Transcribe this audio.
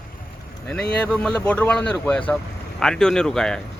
नहीं, ये मतलब बॉर्डर वालों ने रुकवाया साहब। आरटीओ ने रुकाया है।